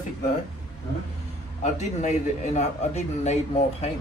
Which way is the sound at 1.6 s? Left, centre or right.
Left.